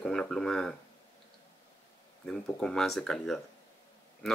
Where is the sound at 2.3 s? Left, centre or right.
Centre.